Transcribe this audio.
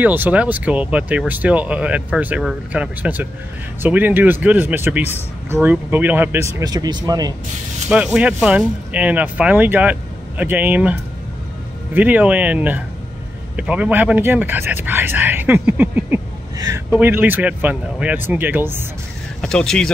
So that was cool, but they were still, at first they were kind of expensive. So we didn't do as good as Mr. Beast's group, but we don't have Mr. Beast's money. But we had fun, and I finally got a game video in. It probably won't happen again because it's pricey. But at least we had fun though. We had some giggles. I told Cheese.